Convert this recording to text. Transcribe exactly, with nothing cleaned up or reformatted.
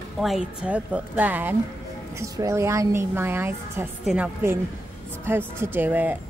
Later, but then, because really I need my eyes testing, I've been supposed to do it.